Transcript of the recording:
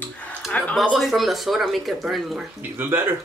The bubbles from the soda make it burn more. Even better.